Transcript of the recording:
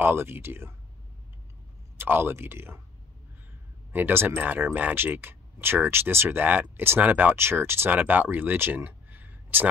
All of you do. All of you do. And it doesn't matter, magic, church, this or that. It's not about church. It's not about religion. It's not.